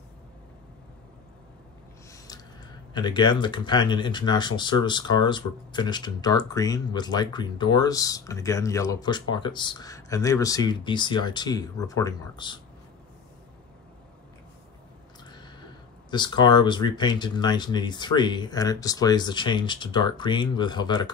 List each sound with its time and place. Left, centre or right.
2.9 s speech: centre
15.3 s speech: centre